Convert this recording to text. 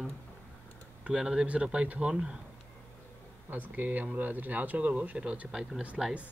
To another episode of Python. আজকে আমরা যেটা নিয়ে আলোচনা করবো সেটা হচ্ছে পাইথনের স্লাইস।